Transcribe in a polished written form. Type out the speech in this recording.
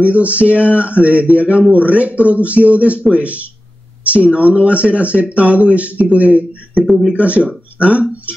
Sea, digamos, reproducido después. Si no, no va a ser aceptado ese tipo de publicaciones, ¿ah?